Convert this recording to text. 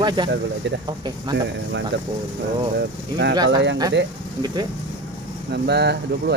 Aja. 40 aja dah. Oke, mantap. Mantap. 40. Mantap. Nah, Ini juga kalau yang gede, Yang gede nambah 20.